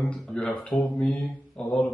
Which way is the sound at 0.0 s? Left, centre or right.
Centre.